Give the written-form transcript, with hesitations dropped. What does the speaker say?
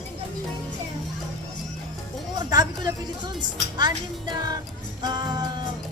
Oo, ang dami ko nabili doon. Anim na.